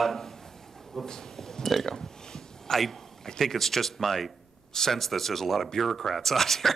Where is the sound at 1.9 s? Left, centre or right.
Left.